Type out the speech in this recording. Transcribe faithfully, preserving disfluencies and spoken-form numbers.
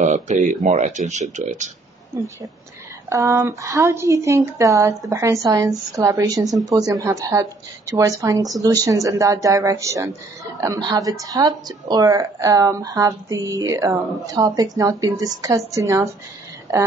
uh, pay more attention to it. Okay. Um, how do you think that the Bahrain Science Collaboration Symposium have helped towards finding solutions in that direction? Um, have it helped, or um, have the um, topic not been discussed enough?